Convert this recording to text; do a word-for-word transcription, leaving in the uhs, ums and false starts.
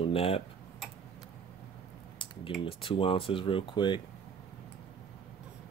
Nap. Give him his two ounces real quick.